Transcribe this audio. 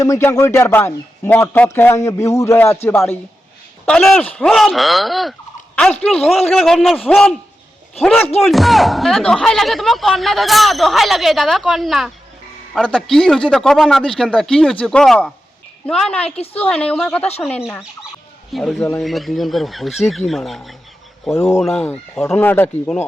মুই কেন করে টের পাইম? মদ টদ খেয়ে আমি বিহুশ হয়ে যাচ্ছে বাড়ি। তাহলে শোন, আজকে সকালকার ঘটনা শোন, শোনা তুই। দাদা দোহাই লাগে তোমার কন্যা, দাদা দোহাই লাগে দাদা কন্যা। আরে তা কি হয়েছে তা কবা না দিস কেন? তা কি হয়েছে ক? নয় নয়, কিছু হয় নাই, ওমার কথা শোনেন না। আরে জ্বালা, এমার দুজনকার হয়েছে কি মারা কয়ও না, ঘটনাটা কি কোনো?